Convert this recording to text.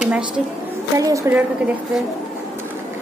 Mastic. चलिए इसको जोड़ करके देखते हैं।